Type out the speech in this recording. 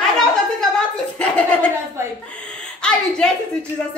I don't want to think about it. I reject it in Jesus'